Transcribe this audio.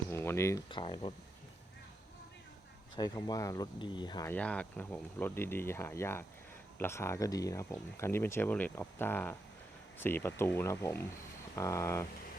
โอ้โหวันนี้ขายรถ ใช้คำว่ารถดีหายากนะผม รถดีๆ หายาก ราคาก็ดีนะครับผม คันนี้เป็นเชฟโรเลตออปต้า4ประตูนะครับผม